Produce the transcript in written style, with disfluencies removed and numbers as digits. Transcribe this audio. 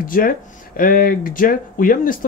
gdzie ujemny